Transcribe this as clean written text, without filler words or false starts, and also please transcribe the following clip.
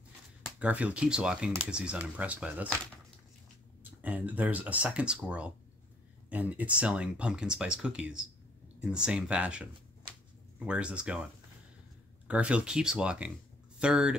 Garfield keeps walking because he's unimpressed by this. And there's a second squirrel, and it's selling pumpkin spice cookies in the same fashion. Where's this going? Garfield keeps walking. Third